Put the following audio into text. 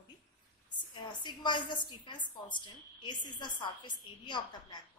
Sigma is the Stefan's constant, S is the surface area of the black body.